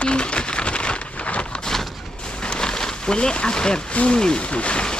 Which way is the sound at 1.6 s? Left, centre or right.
Centre.